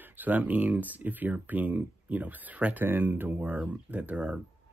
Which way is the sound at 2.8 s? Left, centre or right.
Right.